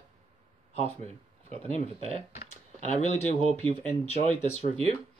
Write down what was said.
Half Moon. I've got the name of it there. And I really do hope you've enjoyed this review.